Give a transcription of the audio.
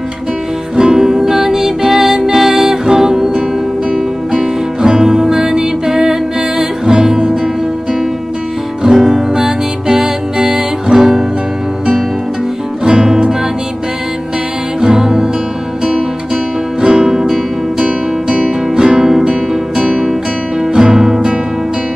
Om Mani Padme Hum. Om Mani Padme Hum. Om Mani Padme Hum. Om Mani Padme Hum.